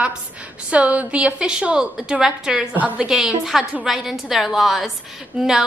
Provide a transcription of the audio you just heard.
So the official directors of the games had to write into their laws, no.